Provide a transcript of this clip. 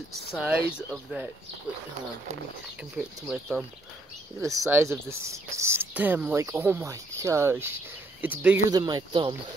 Size of that, hold on, let me compare it to my thumb. Look at the size of this stem, like, oh my gosh. It's bigger than my thumb.